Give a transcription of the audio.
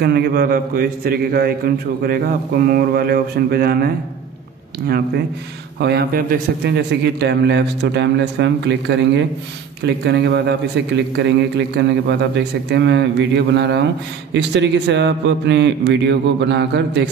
करने के बाद आपको इस तरीके का आइकन शो करेगा। आपको मोर वाले ऑप्शन पे जाना है यहाँ पे, और यहाँ पे आप देख सकते हैं जैसे कि टाइम लैप्स, तो टाइम लैप्स पे हम क्लिक करेंगे। क्लिक करने के बाद आप इसे क्लिक करेंगे। क्लिक करने के बाद आप देख सकते हैं मैं वीडियो बना रहा हूँ। इस तरीके से आप अपने वीडियो को बनाकर देख।